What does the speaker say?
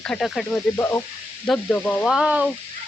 खटाखटमध्ये धबधबा, वाव.